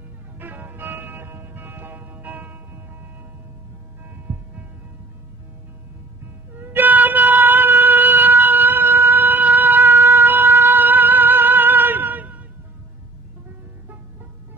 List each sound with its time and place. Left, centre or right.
0.4 s music: right
6.5 s music: right
9.1 s siren: right
10.2 s music: right